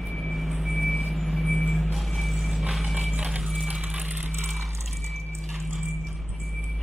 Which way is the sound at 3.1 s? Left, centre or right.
Right.